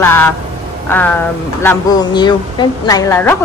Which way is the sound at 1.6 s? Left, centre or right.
Centre.